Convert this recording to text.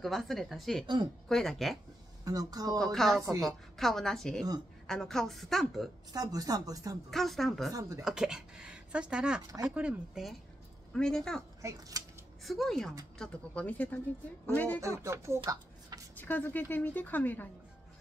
忘れたし、うん。これだけ？顔ここ、顔、ここ、顔なし。うん。顔スタンプ。スタンプ、スタンプ、スタンプ。顔スタンプ。スタンプで。オッケー。そしたら、はい、これ持って。おめでとう。はい。すごいやん。ちょっとここ見せてあげて。おめでとう。こうか。近づけてみて、カメラに。